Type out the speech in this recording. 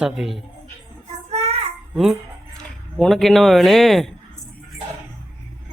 சாஃபி. ம், உனக்கு என்னம்மா வேணும்?